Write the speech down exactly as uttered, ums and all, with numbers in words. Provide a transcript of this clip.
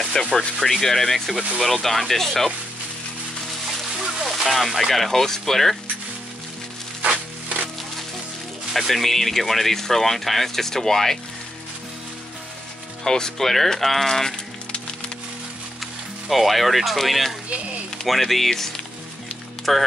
That stuff works pretty good. I mix it with a little Dawn dish soap. Um, I got a hose splitter. I've been meaning to get one of these for a long time. It's just a Y. Hose splitter. Um, oh, I ordered Talina one of these for her.